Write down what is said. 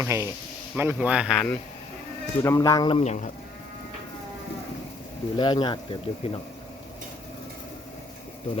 ให้มันหัวอาหาร อยู่น้ำล่างน้ำหยังครับ ดูแลยากเติบอยู่พี่น้อง ตัว